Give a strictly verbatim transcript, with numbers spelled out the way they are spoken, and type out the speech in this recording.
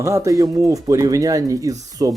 Йому в порівнянні із собою.